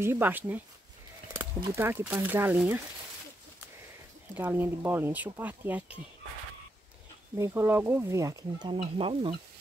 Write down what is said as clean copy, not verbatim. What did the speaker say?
De baixo, né? Vou botar aqui para as galinhas. Galinha de bolinha. Deixa eu partir aqui. Bem que eu logo vi aqui. Não tá normal, não.